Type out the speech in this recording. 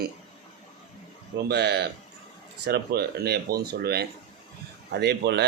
ரொம்ப சிறப்புன்னு எப்போதும் சொல்லுவேன். அதே போல்.